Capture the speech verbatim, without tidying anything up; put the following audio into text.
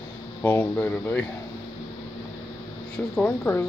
Long day today. She's going crazy.